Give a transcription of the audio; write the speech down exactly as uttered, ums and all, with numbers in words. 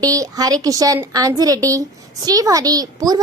Harikishan, Anji Reddy, Srivani పూర్వ.